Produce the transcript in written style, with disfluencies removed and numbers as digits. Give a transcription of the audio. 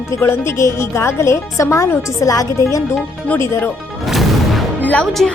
ಮುಖ್ಯಮಂತ್ರಿಗಳೊಂದಿಗೆ ಈಗಾಗಲೇ ಸಮಾಲೋಚಿಸಲಾಗಿದೆ ಎಂದು ನುಡಿದರು. ಲವ್.